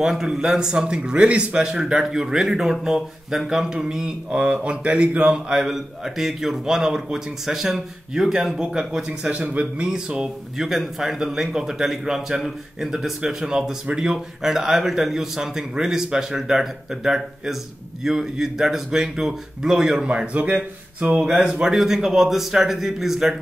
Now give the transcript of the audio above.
Want to learn something really special that you really don't know, then come to me on Telegram. I will take your 1 hour coaching session. You can book a coaching session with me. So you can find the link of the Telegram channel in the description of this video, and I will tell you something really special that is going to blow your minds. Okay, so guys, what do you think about this strategy? Please let